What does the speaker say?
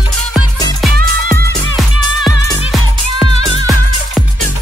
(no speech)